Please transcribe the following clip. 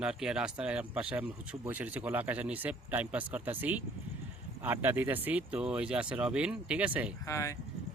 আর কি রাস্তার পাশে আমি বসে রয়েছি খোলা আকাশের নিচে, টাইম পাস করতেছি, আড্ডা দিতেছি। তো এই যে আছে রবিন, ঠিক আছে? হাই।